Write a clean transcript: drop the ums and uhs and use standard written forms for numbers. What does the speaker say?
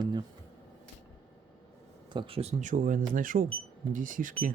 Так, щось нічого я не знайшов. DC-шки.